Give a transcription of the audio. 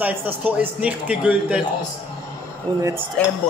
Das Tor ist nicht gegültet. Und jetzt Embo.